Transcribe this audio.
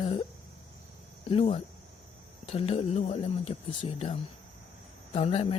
ลวด ถ้าเลอะลวดแล้วมันจะเป็นสีดำ ตอนแรกไม่